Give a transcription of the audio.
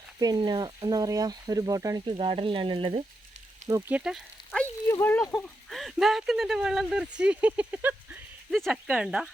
പിന്നെ എന്താ പറയുക, ഒരു ബോട്ടാണിക്കൽ ഗാർഡനിലാണുള്ളത്. നോക്കിയട്ടെ. അയ്യോ വെള്ളം ബാക്കിൽ നിന്നിട്ട് വെള്ളം തെറിച്ച്. ഇത് ചക്ക ഉണ്ടോ?